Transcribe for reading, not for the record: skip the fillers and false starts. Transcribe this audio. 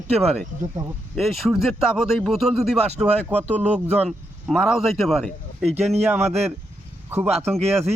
পারে। এই সূর্যের তাপত এই বোতল যদি বাস্ট হয় কত লোকজন মারাও যাইতে পারে। এইটা নিয়ে আমাদের খুব আতঙ্কে আছি।